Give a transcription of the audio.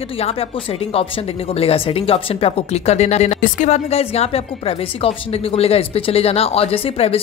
तो यहाँ पे आपको सेटिंग का ऑप्शन देखने को मिलेगा, सेटिंग के ऑप्शन पे आपको क्लिक कर देना। इसके बाद में गाइस यहाँ पे आपको प्राइवेसी का ऑप्शन देखने को मिलेगा, इस पे चले जाना और जैसे प्राइवेसी